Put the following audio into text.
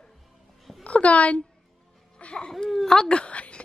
All gone. All gone.